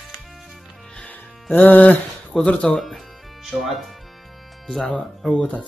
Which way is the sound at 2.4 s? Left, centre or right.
Left.